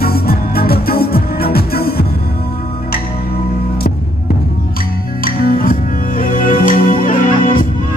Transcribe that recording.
(no speech)